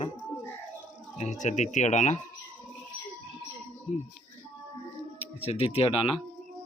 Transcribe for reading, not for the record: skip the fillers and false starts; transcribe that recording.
এই হচ্ছে দ্বিতীয় ডানা। হচ্ছে দ্বিতীয় ডানা।